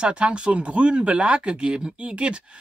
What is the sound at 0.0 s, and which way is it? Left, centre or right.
Speech, right.